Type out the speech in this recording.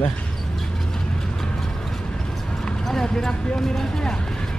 Ano, dirapyo mi ran saya.